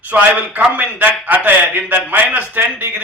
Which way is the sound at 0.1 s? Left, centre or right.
Right.